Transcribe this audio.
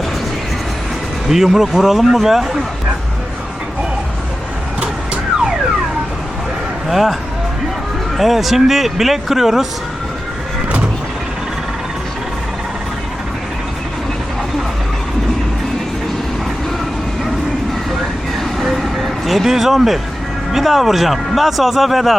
Bir yumruk vuralım mı be? Heh. Evet, şimdi bilek kırıyoruz. 711. Bir daha vuracağım. Nasıl olsa bedava.